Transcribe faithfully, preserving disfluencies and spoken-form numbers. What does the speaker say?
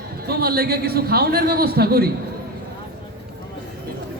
তোমার লেগে কিছু খাওনের ব্যবস্থা করি।